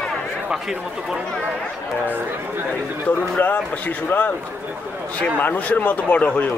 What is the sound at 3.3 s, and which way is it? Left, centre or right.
Speech, left.